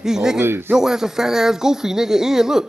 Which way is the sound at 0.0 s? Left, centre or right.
Centre.